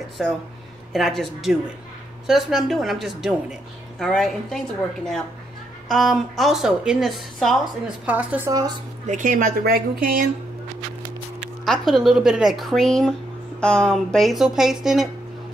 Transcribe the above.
So, and I just do it. So that's what I'm doing. I'm just doing it. All right. And things are working out. Also, in this sauce, in this pasta sauce that came out the Ragú can, I put a little bit of that cream basil paste in it.